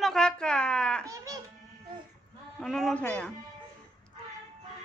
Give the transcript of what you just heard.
No, kakak. No, no, no, sayang.